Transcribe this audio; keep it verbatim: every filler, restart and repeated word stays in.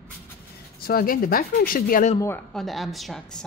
So again, the background should be a little more on the abstract side.